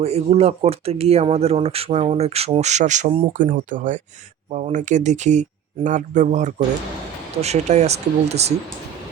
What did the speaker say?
এগুলা করতে গিয়ে আমাদের অনেক সময় অনেক সমস্যার সম্মুখীন হতে হয় বা অনেকে দেখি নাট ব্যবহার করে। তো সেটাই আজকে বলতেছি।